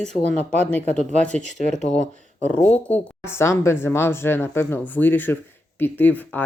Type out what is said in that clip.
Свого нападника до 24-го року. Сам Бензема вже, напевно, вирішив піти в